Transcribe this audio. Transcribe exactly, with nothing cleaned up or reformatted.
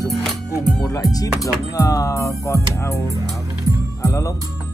Dùng cùng một loại chip giống uh, con analog.